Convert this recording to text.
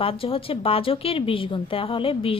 বাহ্য হচ্ছে বাজকের 20 গুণ, তাহলে 20।